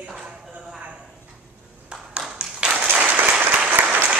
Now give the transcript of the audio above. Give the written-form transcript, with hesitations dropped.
Of Ohio.